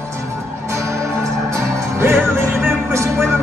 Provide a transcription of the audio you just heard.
We're leaving, wishing with.